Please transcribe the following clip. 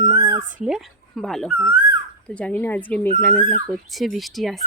না আসলে ভালো হয়। তো জানি না আজকে মেঘলা মেঘলা করছে, বৃষ্টি আসবে।